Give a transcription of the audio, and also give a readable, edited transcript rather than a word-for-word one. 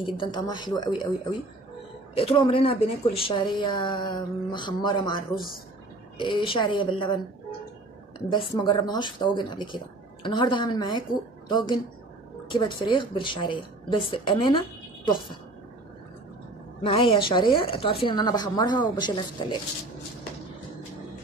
جدا، طعمها حلو قوي قوي قوي. طول عمرنا بناكل الشعرية محمرة مع الرز، شعرية باللبن، بس ما جربناهاش في طواجن قبل كده. النهارده هعمل معاكم طاجن كبد فراخ بالشعريه، بس الأمانة تحفة. معايا شعرية، انتوا عارفين ان أنا بحمرها وبشيلها في التلاجة.